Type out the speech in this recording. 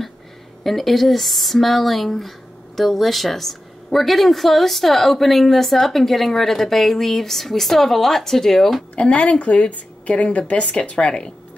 And it is smelling delicious. We're getting close to opening this up and getting rid of the bay leaves. We still have a lot to do, and that includes getting the biscuits ready.